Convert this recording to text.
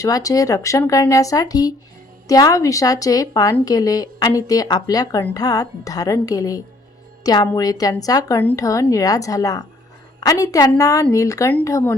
विश्वाचे रक्षण करण्यासाठी त्या विषाचे पान केले आणि ते आपल्या कंठात धारण केले. त्यामुळे त्यांचा कंठ निळा झाला आणि त्यांना नीलकंठ म्हणून.